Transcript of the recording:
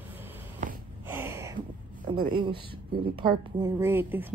But it was really purple and red this